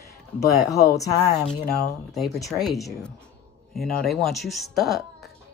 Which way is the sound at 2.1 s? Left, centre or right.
Centre.